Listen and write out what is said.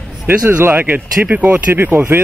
This is like a typical, typical village.